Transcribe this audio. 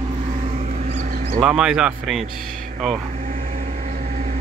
Lá mais à frente, ó.